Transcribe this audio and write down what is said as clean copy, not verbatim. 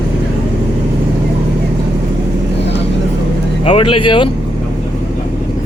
आवडलं जेवण?